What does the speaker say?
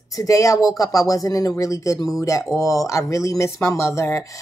Today I woke up, I wasn't in a really good mood at all. I really miss my mother.